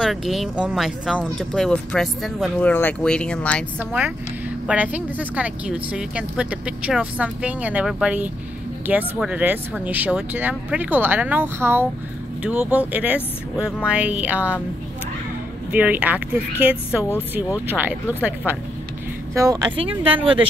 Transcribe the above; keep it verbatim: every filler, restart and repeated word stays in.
Game on my phone to play with Preston when we were like waiting in line somewhere, but I think this is kind of cute. So you can put the picture of something and everybody guess what it is when you show it to them. Pretty cool. I don't know how doable it is with my um, very active kids, so we'll see. We'll try. It looks like fun. So I think I'm done with the